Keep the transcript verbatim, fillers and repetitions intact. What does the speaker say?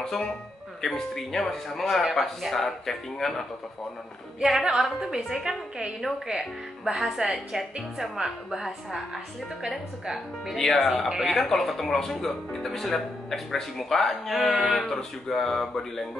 Langsung chemistry-nya masih sama nggak pas Nggak. Saat chattingan atau teleponan gitu. Ya, karena orang tuh biasanya kan kayak you know kayak bahasa chatting sama bahasa asli tuh kadang suka beda Iya, nggak sih? Kayak- Apalagi kan kalau ketemu langsung juga kita bisa lihat ekspresi mukanya, Hmm. terus juga body language.